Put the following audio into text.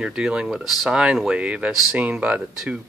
You're dealing with a sine wave as seen by the two